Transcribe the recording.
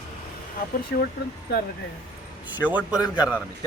आपण शेवटपर्यंत जाणार काय? शेवटपर्यंत करणार मी.